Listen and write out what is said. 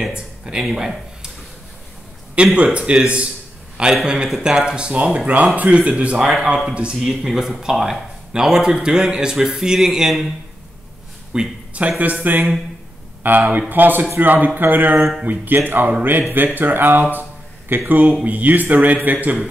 But anyway, input is hy het my met 'n tert geslaan. The ground truth, the desired output is he hit me with a pie. Now what we're doing is we're feeding in, we take this thing, we pass it through our decoder, we get our red vector out. Okay, cool. We use the red vector, we